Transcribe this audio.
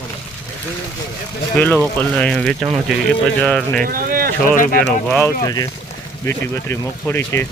પેલો વકલને અહીંયા વેચાણો છે. 1006 રૂપિયાનો ભાવ થયો છે. બીટી 32 મગફળી છે.